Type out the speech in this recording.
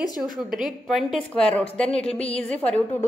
You should read 20 square roots, then it will be easy for you to do.